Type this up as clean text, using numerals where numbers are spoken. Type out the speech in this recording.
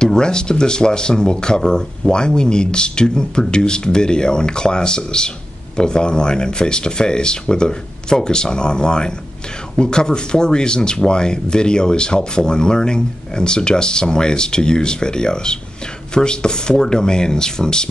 The rest of this lesson will cover why we need student-produced video in classes, both online and face-to-face, with a focus on online. We'll cover 4 reasons why video is helpful in learning and suggest some ways to use videos. First, the 4 domains from